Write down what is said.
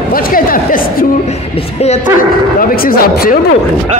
Počkej, tam je stůl, je to abych si vzal přilbu.